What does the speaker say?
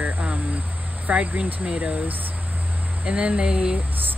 Fried green tomatoes. And then they